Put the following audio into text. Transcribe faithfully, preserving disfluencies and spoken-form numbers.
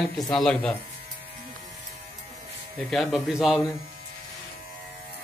کس طرح لگدا۔ اک ہے ببی صاحب نیں۔